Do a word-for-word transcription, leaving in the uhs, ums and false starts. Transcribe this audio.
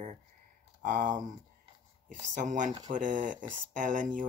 Um, if someone put a, a spell on you.